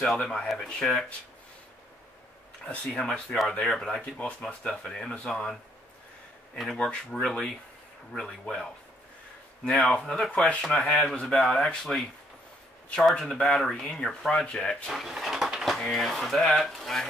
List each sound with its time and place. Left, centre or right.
0.0 s speech: centre
2.6 s speech: centre
4.0 s speech: left
6.8 s speech: centre
9.9 s speech: centre
13.2 s speech: centre
14.9 s speech: centre